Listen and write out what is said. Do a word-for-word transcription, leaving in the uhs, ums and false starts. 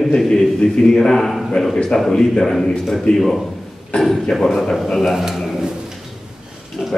Che definirà quello che è stato l'iter amministrativo che ha portato alla, a